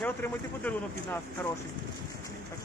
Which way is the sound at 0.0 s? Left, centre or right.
Centre.